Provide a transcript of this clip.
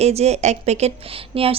এই যে এক প্যাকেট নিয়ে।